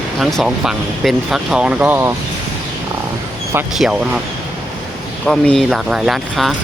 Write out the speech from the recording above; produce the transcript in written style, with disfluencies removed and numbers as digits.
ทั้งสองฝั่งเป็นฟักทองแล้วก็ ฟักเขียวนะครับ ก็มีหลากหลายร้านค้า